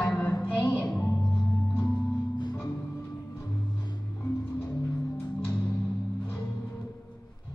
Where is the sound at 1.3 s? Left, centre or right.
Left.